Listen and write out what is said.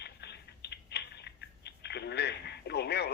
เป็นเลขลูกแมว